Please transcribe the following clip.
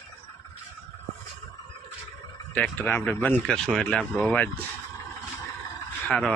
Tractor આપણે બંધ કરશું એટલે આપણો અવાજ સારો.